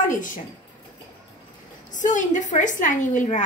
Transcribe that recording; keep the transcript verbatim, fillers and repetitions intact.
Solution. So in the first line you will write.